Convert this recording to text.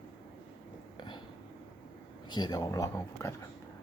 โอเค เดี๋ยวผมรอกล้องโฟกัสก่อน